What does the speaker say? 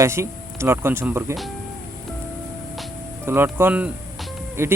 আসি লটকন সম্পর্কে। তো লটকন এটি।